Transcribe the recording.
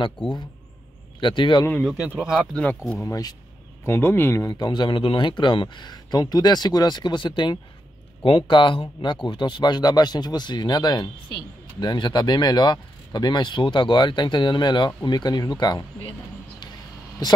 Na curva. Já teve aluno meu que entrou rápido na curva, mas com domínio, então o examinador não reclama. Então tudo é a segurança que você tem com o carro na curva. Então isso vai ajudar bastante vocês, né, Daiane? Sim. Daiane já está bem melhor, está bem mais solta agora e está entendendo melhor o mecanismo do carro. Verdade. Pessoal,